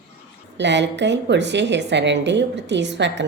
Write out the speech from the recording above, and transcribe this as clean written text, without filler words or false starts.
లాలిక్కాయలు పొడి చేసేసానండి. ఇప్పుడు తీసి పక్కన.